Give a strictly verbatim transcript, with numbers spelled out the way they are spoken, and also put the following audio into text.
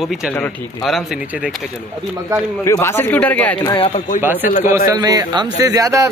वो भी चल। चलो ठीक है, आराम से नीचे देख के चलो। अभी मकानी फिर बासित क्यों डर गया इतना? यहाँ पर कोई बासित को असल में हमसे ज्यादा।